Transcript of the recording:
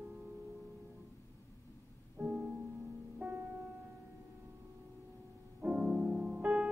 (no speech)